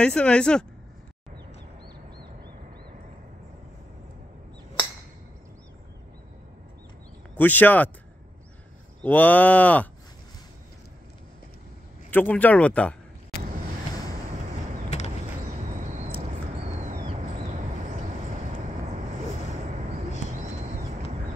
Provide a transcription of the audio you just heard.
Nice, nice. Good shot. 와, 조금 짧았다.